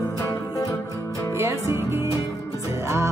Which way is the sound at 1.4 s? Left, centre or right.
Right.